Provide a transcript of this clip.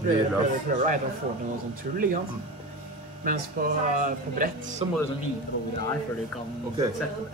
Prøver, prøver, prøver da, helt til man får til noe sånn tull, ikke sant? Mens på brett så må du liksom vite hva ordet er før du kan sette det.